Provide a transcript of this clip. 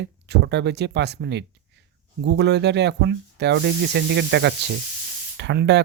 6টা বেজে 5 minute. Google ওয়েদারে এখন 13 ডিগ্রি সেন্টিগ্রেড দেখাচ্ছে। ঠান্ডা।